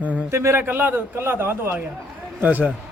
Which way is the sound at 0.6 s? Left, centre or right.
Right.